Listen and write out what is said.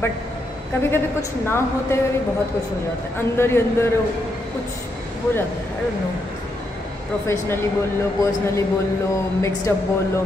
But कभी कभी कुछ ना होते हुए भी बहुत कुछ हो जाता है, अंदर ही अंदर कुछ हो जाता है। I don't know, professionally बोल लो, पर्सनली बोल लो, मिक्सड अप बोल लो।